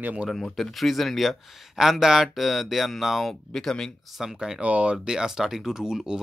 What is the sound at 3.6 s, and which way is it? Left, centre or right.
Speech, centre.